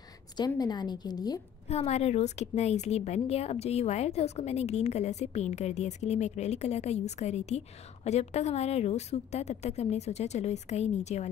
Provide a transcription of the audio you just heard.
Stem बनाने के लिए। हमारा रोज़ कितना ईजिली बन गया। अब जो ये वायर था उसको मैंने ग्रीन कलर से पेंट कर दिया। इसके लिए मैं एक्रेलिक कलर का यूज़ कर रही थी और जब तक हमारा रोज़ सूखता तब तक हमने सोचा चलो इसका ही नीचे वाला।